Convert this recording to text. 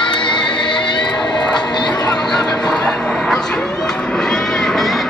You ought to love him for it, 'cause he.